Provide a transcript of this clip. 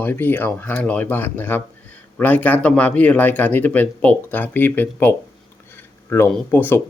พี่เอา500 บาทนะครับ รายการต่อมาพี่รายการนี้จะเป็นปกนะพี่เป็นปก หลวงปู่สุข